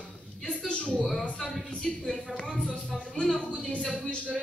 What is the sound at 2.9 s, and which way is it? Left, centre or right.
Music, centre.